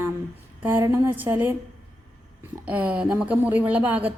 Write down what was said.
കാരണം എന്ന് വെച്ചാൽ നമുക്ക് മുറിവുള്ള ഭാഗത്ത്.